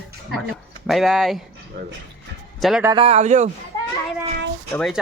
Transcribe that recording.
Bye bye. ચલો ટાટા, આવજો. Bye bye. તો ભાઈ.